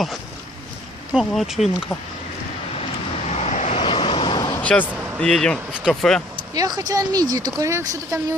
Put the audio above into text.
Молодчинка. Сейчас едем в кафе. Я хотела мидии, только я что-то там не.